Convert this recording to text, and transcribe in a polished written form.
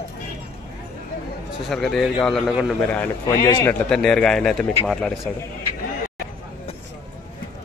చూసారు కదా, ఏది కావాలన్నా కూడా మీరు ఆయనకు ఫోన్ చేసినట్లయితే నేరుగా ఆయన అయితే మీకు మాట్లాడిస్తాడు.